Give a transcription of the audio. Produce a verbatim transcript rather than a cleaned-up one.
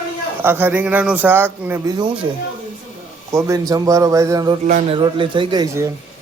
આખા રીંગણાનું શાક ને બીજું શું છે? કોબીન સંભારો, બાજરાના રોટલા ને રોટલી થઈ ગઈ છે.